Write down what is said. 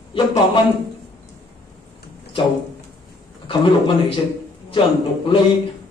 100蚊就扣咗6蚊利息，即係6厘。